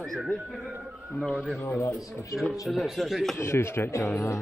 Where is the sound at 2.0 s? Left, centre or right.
Left.